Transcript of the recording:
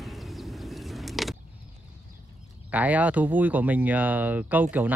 Cái thú vui của mình câu kiểu này.